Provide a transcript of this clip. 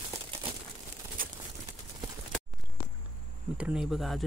मित्रांनो, हे बघा अजून.